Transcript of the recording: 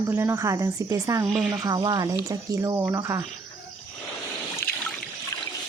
พู้นแหล้วเนาะค่ะ จั่งสิไปชั่งเบิ่งเนาะค่ะ ว่าได้จักกิโลเนาะค่ะ